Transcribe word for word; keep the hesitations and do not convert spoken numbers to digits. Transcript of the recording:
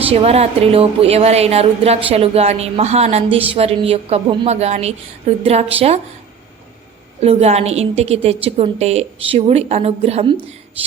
శివరాత్రిలోపు ఎవరైనా రుద్రాక్షలు కానీ, మహానందీశ్వరుని యొక్క బొమ్మ కానీ, రుద్రాక్షలు కానీ ఇంటికి తెచ్చుకుంటే శివుడి అనుగ్రహం.